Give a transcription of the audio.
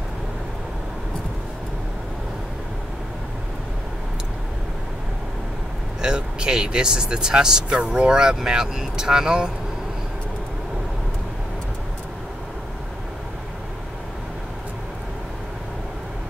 Okay, this is the Tuscarora Mountain Tunnel.